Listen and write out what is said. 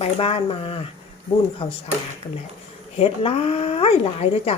ไปบ้านมาบุญข้าวสากกันแหละเห็ดหลายหลายเด้อจ้ะ